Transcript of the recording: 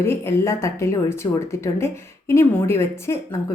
എല്ലാ തട്ടിലും ഒഴിച്ചു കൊടുത്തിട്ടുണ്ട്. ഇനി മൂടി വെച്ച് നമുക്ക്